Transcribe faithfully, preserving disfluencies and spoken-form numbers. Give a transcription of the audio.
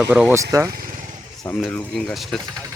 অবস্থা, সামনে লুকিং গাছটা।